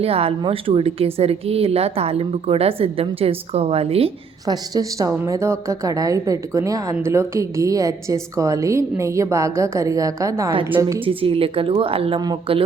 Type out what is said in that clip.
Almost ఉడికేసరికి ఇలా తాలింపు కూడా సిద్ధం చేసుకోవాలి. ఫస్ట్ స్టవ్ మీద ఒక కడాయి పెట్టుకుని అందులోకి గీ యాడ్ చేసుకోవాలి. నెయ్యి బాగా కరిగాక దాంట్లోకి చీలికలు, అల్లం ముక్కలు.